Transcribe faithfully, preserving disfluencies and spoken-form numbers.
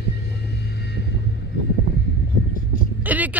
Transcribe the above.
Rika.